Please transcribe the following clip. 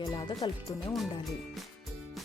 లాగా కలుపుతూనే ఉండాలి.